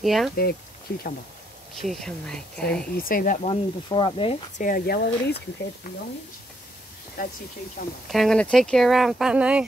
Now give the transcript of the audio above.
Yeah. They're cucumber. Cucumber, okay. So you see that one before up there? See how yellow it is compared to the orange? That's your cucumber. Okay, I'm going to take you around, whānau.